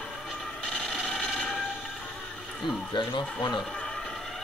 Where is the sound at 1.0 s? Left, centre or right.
Centre.